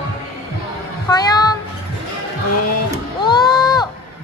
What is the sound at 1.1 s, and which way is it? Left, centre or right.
Music, centre.